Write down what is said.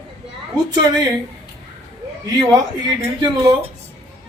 కూర్చొని ఈ డివిజన్లో.